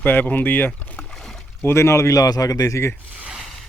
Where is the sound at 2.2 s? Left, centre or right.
Left.